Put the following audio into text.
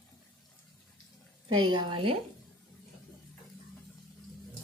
Fry కావాలి.